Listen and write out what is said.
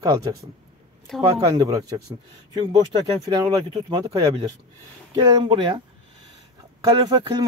Kalacaksın. Tamam. Park halinde bırakacaksın. Çünkü boştayken fren ola ki tutmadı, kayabilir. Gelelim buraya. Kalorifer klima.